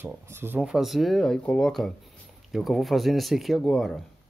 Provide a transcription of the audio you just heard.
Vocês vão fazer, aí coloca, é o que eu vou fazer nesse aqui agora.